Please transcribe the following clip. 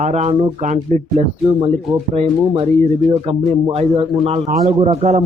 ఆరాను, conflict plus, మళ్ళీ coprime, మరియు రిబిడో company 5, 3, 4 రకాల.